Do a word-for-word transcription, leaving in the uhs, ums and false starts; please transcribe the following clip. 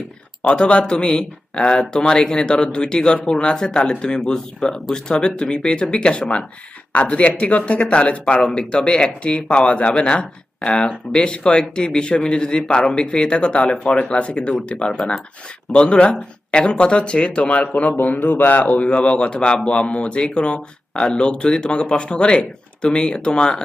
অথবা তুমি তোমার এখানে ধরো দুইটি ঘর পূরণ আছে, তাহলে তুমি বুঝতে হবে তুমি পেয়েছো বিকাশমান। আর যদি একটি ঘর থাকে তাহলে প্রারম্ভিক, তবে একটি পাওয়া যাবে না। বেশ কয়েকটি বিষয় মিলে যদি প্রারম্ভিক পেয়ে থাকো তাহলে পরের ক্লাসে কিন্তু উঠতে পারবে না। বন্ধুরা, এখন কথা হচ্ছে তোমার কোনো বন্ধু বা অভিভাবক অথবা আব্বু আম্মু যে কোনো লোক যদি তোমাকে প্রশ্ন করে তুমি তোমার।